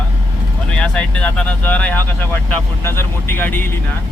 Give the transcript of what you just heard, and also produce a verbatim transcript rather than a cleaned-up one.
म्हणून या साईडने जाताना जरा ह्या कशा वाटता, पुन्हा जर मोठी गाडी इली ना.